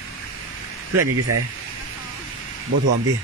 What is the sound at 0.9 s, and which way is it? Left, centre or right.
Speech, right.